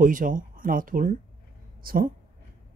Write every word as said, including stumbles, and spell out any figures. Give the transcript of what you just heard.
보이죠? 하나, 둘, 서.